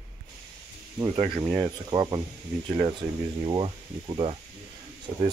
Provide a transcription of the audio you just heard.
Ну и также меняется клапан вентиляции, без него никуда. Соответственно,